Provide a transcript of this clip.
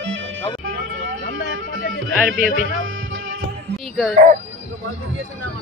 আর বিউবি। Eagle.